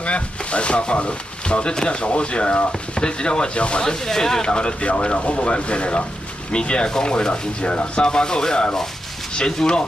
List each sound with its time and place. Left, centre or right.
0.0 s speech: left
3.8 s speech: left
8.0 s speech: left